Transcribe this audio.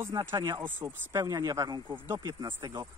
Oznaczania osób, spełniania warunków do 15